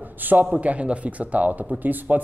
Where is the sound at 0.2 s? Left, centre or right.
Right.